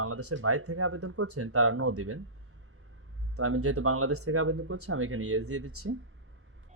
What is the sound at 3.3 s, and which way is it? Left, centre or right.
Speech, right.